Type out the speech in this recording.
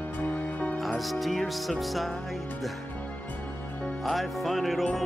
As tears subside, I find it all.